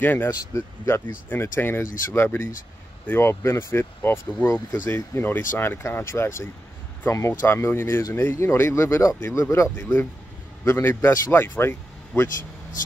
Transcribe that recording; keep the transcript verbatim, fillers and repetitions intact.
Again, that's the, you got these entertainers, these celebrities. They all benefit off the world because they, you know, they sign the contracts, they become multimillionaires, and they, you know, they live it up. They live it up. They live living their best life, right? Which